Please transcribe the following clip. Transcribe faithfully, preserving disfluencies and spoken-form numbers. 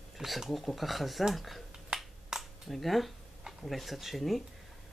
זה סגור כל כך חזק. רגע, אולי צד שני.